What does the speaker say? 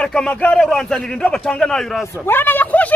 Reka amagare, uranzanira indabo cyangwa nayo urazana? Wemeye kuje.